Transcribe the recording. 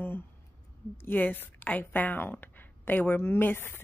Yes, I found. They were missing.